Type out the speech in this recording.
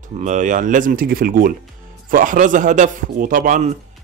يعني لازم تيجي في الجول. فأحرز هدف، وطبعا.